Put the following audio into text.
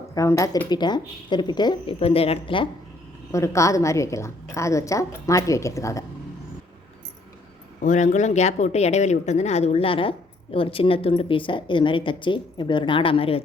ரவுண்டாக திருப்பிட்டேன். திருப்பிட்டு இப்போ இந்த இடத்துல ஒரு காது மாதிரி வைக்கலாம். காது வச்சா மாட்டி வைக்கிறதுக்காக ஒரு அங்குலம் கேப் விட்டு இடைவெளி விட்டுருந்தேன்னா அது உள்ளார ஒரு சின்ன துண்டு பீஸை இது மாதிரி தச்சு இப்படி ஒரு நாடா மாதிரி.